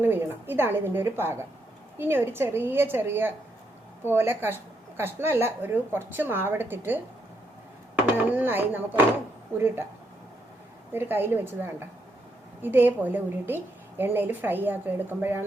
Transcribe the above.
വീഴണം. ഇതാണ് ഇതിന്റെ ഒരു പാകം. ഇനി ഒരു ചെറിയ ചെറിയ പോലെ കഷ്ണമല്ല, ഒരു കുറച്ച് മാവെടുത്തിട്ട് നന്നായി നമുക്കൊന്ന് ഉരുട്ടാം. ഇതൊരു കയ്യിൽ വെച്ചത് കണ്ട, ഇതേപോലെ ഉരുട്ടി എണ്ണയിൽ ഫ്രൈ ആക്കി എടുക്കുമ്പോഴാണ്.